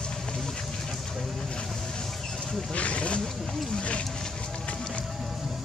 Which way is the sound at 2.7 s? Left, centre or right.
Left.